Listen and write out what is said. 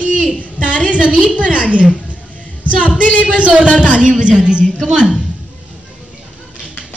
तारे जमीन पर आ गया। सो अपने लिए एक बार जोरदार तालियां बजा दीजिए। Come on.